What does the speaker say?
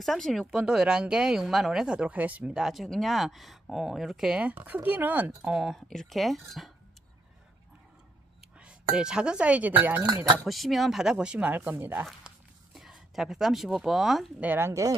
136번도 11개 6만원에 가도록 하겠습니다. 저 그냥 이렇게 크기는 이렇게 네, 작은 사이즈들이 아닙니다. 보시면 받아보시면 알 겁니다. 자, 135번 네, 11개.